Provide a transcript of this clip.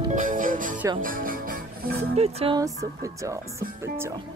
Supcio. Supcio, supcio, supcio.